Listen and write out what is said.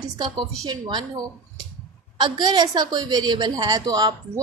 जिसका कोफिशिएंट 1 हो। अगर ऐसा कोई वेरिएबल है तो आप वो